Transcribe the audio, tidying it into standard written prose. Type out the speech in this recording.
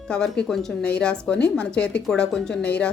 కవర్కి కొంచెం నెయ్యి రాసుకొని మన చేతికి కూడా కొంచెం నెయ్యి.